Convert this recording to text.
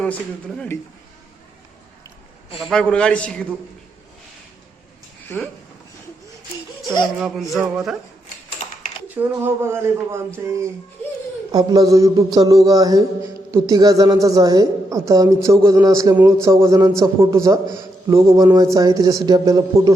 मग शिकवतो तुला गाडी. आता बायकोला गाडी शिकवतो. हं? चला मग आपण जाऊ आता. सोनू भाऊ बघाले बाबा आमचे. आपला जो यूट्यूबचा लोगो आहे तो तिघा जणांचाच आहे. आता आम्ही चौघ जण असल्यामुळं चौघा जणांचा फोटोचा लोगो बनवायचा आहे. त्याच्यासाठी आपल्याला फोटो.